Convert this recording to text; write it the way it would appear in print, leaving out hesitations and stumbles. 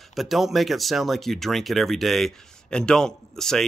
But don't make it sound like you drink it every day. And don't say,